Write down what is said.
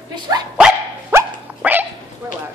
What?